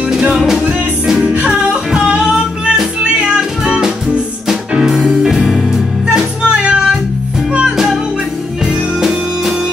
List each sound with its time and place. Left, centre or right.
0.1 s music: centre
1.2 s music: right; by 8.0 s centre
9.0 s music: centre